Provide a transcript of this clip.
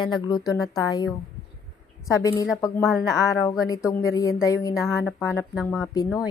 Nagluto na tayo. Sabi nila pag mahal na araw, ganitong merienda yung hinahanap-hanap ng mga Pinoy.